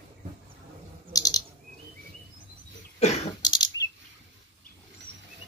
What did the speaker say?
(no speech)